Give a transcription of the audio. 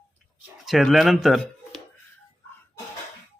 छेदल्यानंतर.